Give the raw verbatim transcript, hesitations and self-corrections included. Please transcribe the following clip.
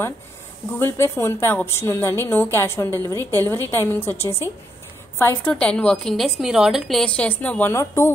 Google Pay, PhonePe option ఉందండి. No cash on delivery. Delivery timings వచ్చేసి five to ten working days. మీరు order place చేసిన one or two.